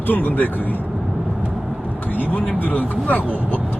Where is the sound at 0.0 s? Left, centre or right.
Left.